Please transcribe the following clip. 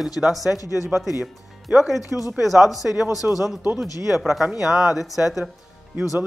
Ele te dá 7 dias de bateria. Eu acredito que o uso pesado seria você usando todo dia para caminhada, etc. E usando